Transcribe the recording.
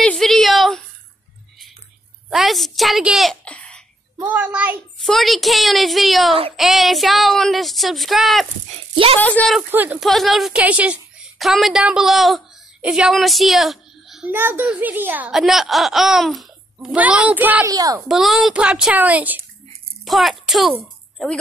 This video, let's try to get more like 40K on this video. And if y'all want to subscribe, yes, post notifications, comment down below if y'all want to see another video, balloon pop challenge part 2. And we